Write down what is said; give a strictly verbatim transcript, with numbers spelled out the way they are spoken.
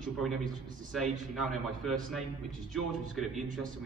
You'll probably know me as Mister Sage. You now know my first name, which is George, which is going to be interesting.